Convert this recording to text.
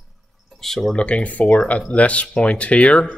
So we're looking for at this point here.